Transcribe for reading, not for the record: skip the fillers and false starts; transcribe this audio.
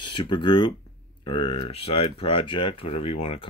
Supergroup or side project, whatever you want to